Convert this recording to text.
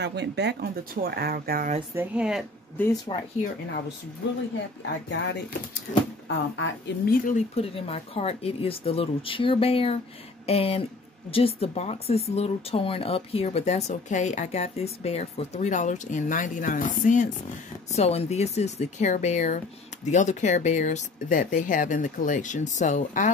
I went back on the toy aisle, guys. They had this right here, and I was really happy I got it. I immediately put it in my cart. It is the little Cheerbear, and just the box is a little torn up here, but that's okay. I got this bear for $3.99. So, and this is the Care Bear, the other Care Bears that they have in the collection. So I